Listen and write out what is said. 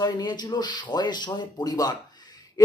নিয়েছিল শয়ে শয়ে পরিবার।